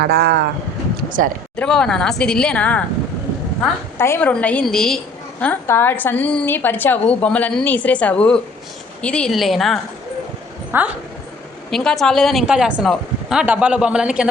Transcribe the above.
సరే, నిద్రపోవా నాన్న? అసలు ఇది ఇల్లేనా? టైం 2 అయ్యింది. కార్డ్స్ అన్నీ పరిచావు, బొమ్మలన్నీ ఇసిరేసావు. ఇది ఇల్లేనా? ఇంకా చాలేదని ఇంకా చేస్తున్నావు. డబ్బాలో బొమ్మలన్నీ కింద.